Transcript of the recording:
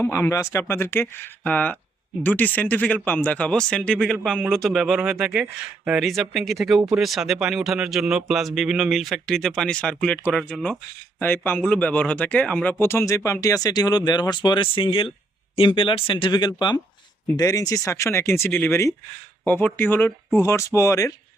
আমরা আজকে আপনাদেরকে দুটি সেন্ট্রিফিক্যাল পাম্প দেখাবো। সেন্ট্রিফিক্যাল পাম্প মূলত ব্যবহার হয়ে থাকে রিজার্ভ ট্যাঙ্কি থেকে উপরের ছাদে পানি ওঠানোর জন্য, প্লাস বিভিন্ন মিল ফ্যাক্টরিতে পানি সার্কুলেট করার জন্য এই পাম্পগুলো ব্যবহার হয়ে থাকে। আমরা প্রথম যে পাম্পটি আছে এটি হলো 1.5 হর্স পাওয়ারের single impeller centrifugal pump, 1.5 ইঞ্চি সাকশন, 1 ইঞ্চি ডেলিভারি। অপরটি হলো 2 হর্স পাওয়ারের।